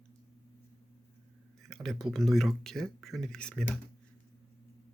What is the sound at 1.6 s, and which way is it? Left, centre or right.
Speech, centre.